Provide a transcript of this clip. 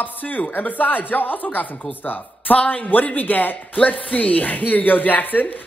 too. And besides, y'all also got some cool stuff. Fine, what did we get? Let's see. Here you go, Jackson.